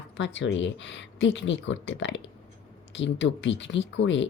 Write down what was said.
পা ছড়িয়ে পিকনিক করতে পারে, কিন্তু পিকনিক করে।